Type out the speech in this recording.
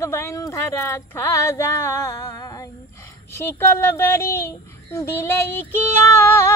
বান্ধা রাখা যায়, শিকল বেড়ি দিলেই কি।